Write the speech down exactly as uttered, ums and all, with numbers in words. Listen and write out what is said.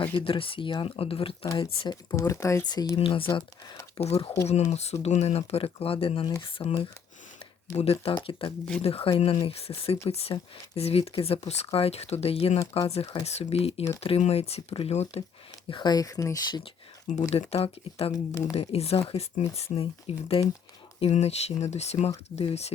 Від росіян одвертається і повертається їм назад по Верховному суду, не на переклади, на них самих. Буде так і так буде, хай на них все сипеться, звідки запускають, хто дає накази, хай собі і отримає ці прильоти, і хай їх нищить. Буде так і так буде. І захист міцний, і вдень, і вночі. Над усіма, хто дивиться.